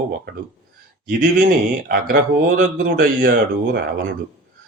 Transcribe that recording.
ఒకడు. ఇది విని అగ్రహోదగ్రుడయ్యాడు రావణుడు.